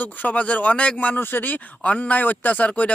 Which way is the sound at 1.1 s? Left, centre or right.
Left.